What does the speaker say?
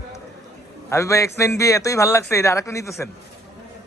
হাবিব ভাই, X9B এতই ভালো লাগছে, এটা আরেকটা নিতেছেন?